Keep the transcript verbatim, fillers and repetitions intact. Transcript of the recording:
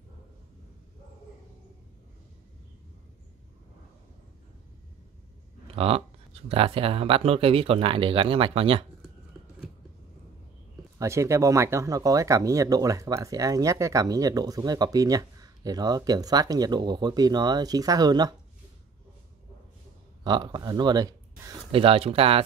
Đó, chúng ta sẽ bắt nốt cái vít còn lại để gắn cái mạch vào nha. Ở trên cái bo mạch đó nó có cái cảm biến nhiệt độ này, các bạn sẽ nhét cái cảm biến nhiệt độ xuống cái quả pin nha, để nó kiểm soát cái nhiệt độ của khối pin nó chính xác hơn đó. Đó, các bạn ấn vào đây. Bây giờ chúng ta